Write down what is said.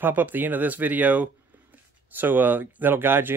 pop up at the end of this video, so that'll guide you.